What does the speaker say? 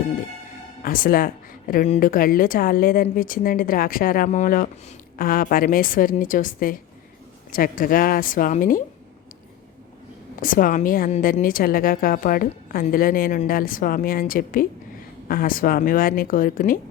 అసలు రెండు కళ్ళు చాలలేదనిపించిందండి ద్రాక్షారామంలో ఆ పరమేశ్వరుని చూస్తే. చక్కగా ఆ స్వామిని, స్వామి అందరినీ చల్లగా కాపాడు, అందులో నేను ఉండాలి స్వామి అని చెప్పి ఆ స్వామివారిని కోరుకుని.